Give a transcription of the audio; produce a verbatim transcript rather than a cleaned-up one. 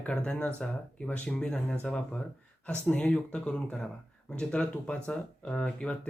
कडधान्याचा किंवा शिंबी धान्याचा वापर हा स्नेहयुक्त करून करावा, म्हणजे त्याला तुपाचा किंवा.